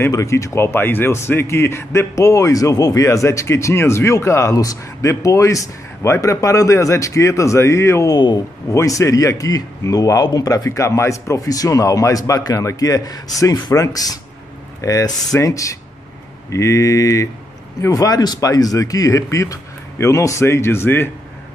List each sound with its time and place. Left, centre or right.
0.1 s speech: left
8.1 s speech: left
8.7 s speech: left